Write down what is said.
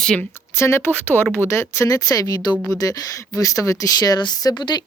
Це не повтор буде, це не це відео буде виставити ще раз. Це буде.